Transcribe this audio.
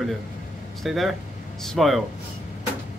Brilliant. Stay there. Smile.